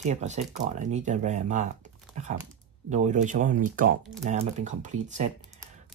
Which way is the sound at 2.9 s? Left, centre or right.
Centre.